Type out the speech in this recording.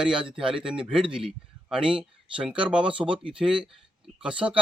आज इथे आले, त्यांनी भेट दिली आणि शंकर बाबासोबत इथे कसं काय.